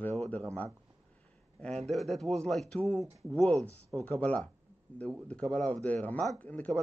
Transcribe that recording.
The Ramak. And that was like two worlds of Kabbalah, the Kabbalah of the Ramak and the Kabbalah.